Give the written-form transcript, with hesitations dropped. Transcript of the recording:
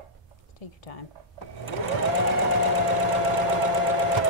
Just take your time.